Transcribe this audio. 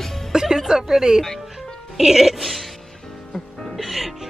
It's so pretty. Eat it.